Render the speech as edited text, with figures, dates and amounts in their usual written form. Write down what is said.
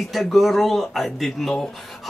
Girl. I didn't know.